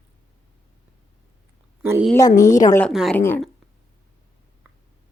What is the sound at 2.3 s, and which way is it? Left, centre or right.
Speech, left.